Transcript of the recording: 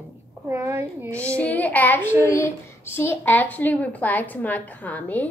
Crying. She actually replied to my comment.